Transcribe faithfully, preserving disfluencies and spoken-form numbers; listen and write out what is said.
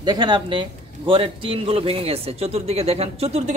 দেখেন আপনি ঘরের টিনগুলো ভেঙে গেছে, চতুর্দিকে দেখেন, চতুর্দিকে।